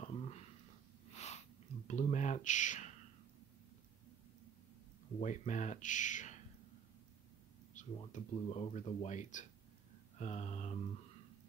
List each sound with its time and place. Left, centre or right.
0.0 s a sound: left
1.9 s speech: left
5.2 s speech: left
7.7 s speech: left